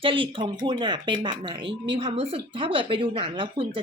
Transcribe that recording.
จริตของคุณอ่ะเป็นแบบไหน มีความรู้สึกถ้าเกิดไปดูหนังแล้วคุณจะ